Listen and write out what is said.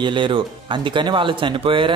తీయలేరు. అందుకని వాళ్ళు చనిపోయారని.